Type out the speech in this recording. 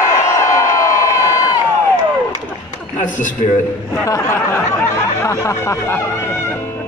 That's the spirit.